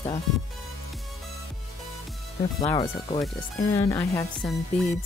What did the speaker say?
Stuff. Their flowers are gorgeous. And I have some beads.